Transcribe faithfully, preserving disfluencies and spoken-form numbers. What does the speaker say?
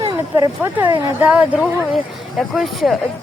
Не перепутала і не дала другові якусь.